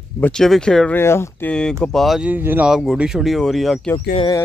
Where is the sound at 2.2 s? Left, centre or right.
Right.